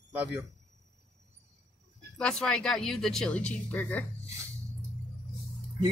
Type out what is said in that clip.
Love you. That's why I got you the chili cheeseburger. You